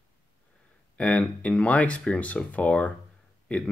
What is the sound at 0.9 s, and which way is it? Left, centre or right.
Speech, left.